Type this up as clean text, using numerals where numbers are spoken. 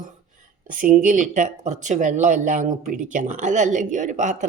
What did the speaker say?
സിങ്കിലിട്ട് കുറച്ച് വെള്ളമെല്ലാം അങ്ങ് പിടിക്കണം. അതല്ലെങ്കിൽ ഒരു പാത്രം.